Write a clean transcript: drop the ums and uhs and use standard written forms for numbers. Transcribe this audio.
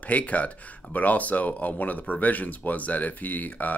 pay cut, but also one of the provisions was that if he